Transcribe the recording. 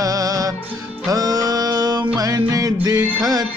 हाँ, मैंने देखा।